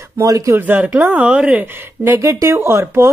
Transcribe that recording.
மாலிக்யூல்ஸா இருக்கலாம், R negative R.